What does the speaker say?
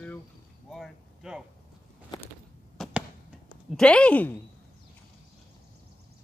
2, 1, go. Dang!